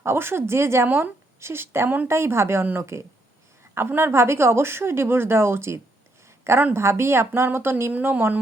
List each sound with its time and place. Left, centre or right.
0.0 s speech: right
0.9 s a woman's voice: right
1.4 s a woman's voice: right
7.9 s a woman's voice: right